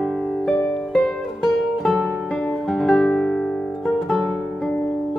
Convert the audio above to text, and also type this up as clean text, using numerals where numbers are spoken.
(no speech)